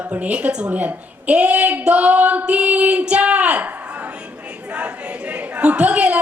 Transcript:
आपण एकच म्हणूयात. 1 2 3 4. कुठं गेला?